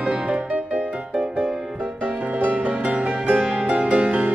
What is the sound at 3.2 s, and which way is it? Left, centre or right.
Music, right.